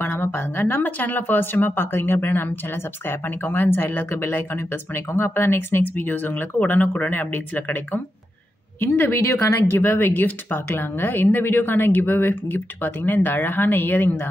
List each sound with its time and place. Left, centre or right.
0.0 s speech: left